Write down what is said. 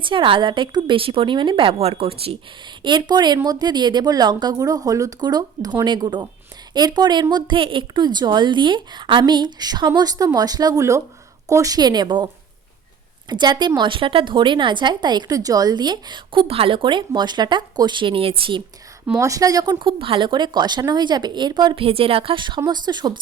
আর আদাটা একটু বেশি পরিমাণে ব্যবহার করছি। এরপর এর মধ্যে দিয়ে দেব লঙ্কা গুঁড়ো, হলুদ গুঁড়ো, ধনে গুঁড়ো। এরপর এর মধ্যে একটু জল দিয়ে আমি সমস্ত মশলাগুলো কষিয়ে নেব, যাতে মশলাটা ধরে না যায়, তাই একটু জল দিয়ে খুব ভালো করে মশলাটা কষিয়ে নিয়েছি। মশলা যখন খুব ভালো করে কষানো হয়ে যাবে, এরপর ভেজে রাখা সমস্ত সবজি।